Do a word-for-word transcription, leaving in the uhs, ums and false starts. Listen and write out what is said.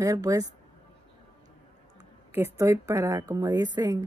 Pues que estoy para, como dicen,